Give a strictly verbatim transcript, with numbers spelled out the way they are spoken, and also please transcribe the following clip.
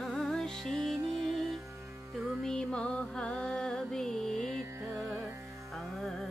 নাশিনী, তুমি মহাবিদ্যা।